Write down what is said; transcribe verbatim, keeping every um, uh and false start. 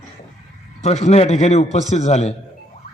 प्रश्न या ठिकाणी उपस्थित झाले.